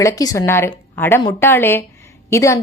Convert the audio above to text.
விளக்கி சொன்னாரு. அட முட்டாளே, இது அந்த